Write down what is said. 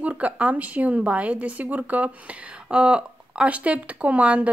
Sigur că am și în baie, desigur că aștept comandă.